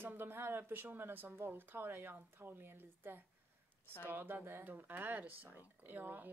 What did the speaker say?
Som de här personerna som våldtar är ju antagligen lite skadade. De är psycho. Ja.